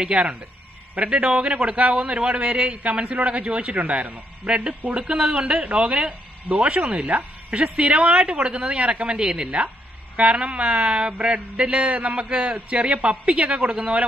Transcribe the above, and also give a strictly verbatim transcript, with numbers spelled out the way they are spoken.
കഴിക്കാറുണ്ട്. ബ്രെഡ് ഡോഗിന് കൊടുക്കാവോ എന്ന് ഒരുപാട് പേര് ഈ കമൻസിലൂടെയൊക്കെ ചോദിച്ചിട്ടുണ്ടായിരുന്നു. ബ്രെഡ് കൊടുക്കുന്നത് കൊണ്ട് ഡോഗിന് ദോഷമൊന്നുമില്ല, പക്ഷെ സ്ഥിരമായിട്ട് കൊടുക്കുന്നത് ഞാൻ റെക്കമെൻഡ് ചെയ്യുന്നില്ല. കാരണം ബ്രെഡിൽ നമുക്ക് ചെറിയ പപ്പിക്കൊക്കെ കൊടുക്കുന്ന പോലെ.